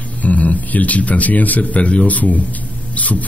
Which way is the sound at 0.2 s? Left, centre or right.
Left.